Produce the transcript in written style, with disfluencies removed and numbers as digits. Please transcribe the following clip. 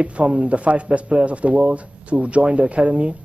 From the 5 best players of the world to join the academy.